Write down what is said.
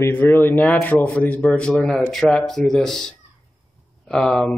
Be really natural for these birds to learn how to trap through this.